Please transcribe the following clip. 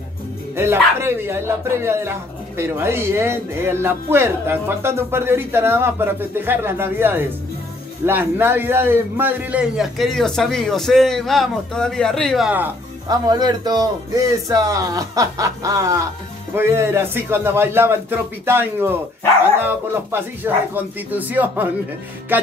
En la previa de la... Pero ahí, en la puerta, faltando un par de horitas nada más para festejar las Navidades. Las Navidades madrileñas, queridos amigos, ¿eh? Vamos todavía arriba. Vamos, Alberto. Esa. Muy bien, así cuando bailaba el tropitango, andaba por los pasillos de Constitución.